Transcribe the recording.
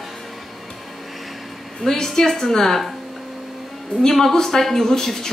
Ну, естественно, не могу стать не лучшей в